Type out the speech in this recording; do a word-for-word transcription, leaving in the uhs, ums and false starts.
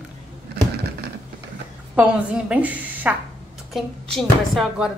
Pãozinho bem chato, quentinho. Vai ser agora.